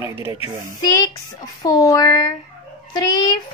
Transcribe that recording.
Na idiretso yan. 6, 4, 3,